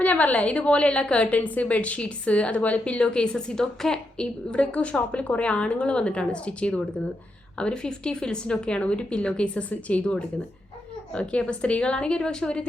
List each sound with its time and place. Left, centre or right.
0.0 s a woman's voice: left